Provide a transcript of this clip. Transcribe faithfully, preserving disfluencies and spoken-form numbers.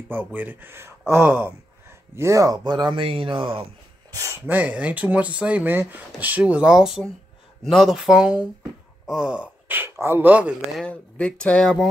Up with it. Um, yeah, but I mean, um, man, ain't too much to say, man. The shoe is awesome. Another foam. Uh, I love it, man. Big tab on.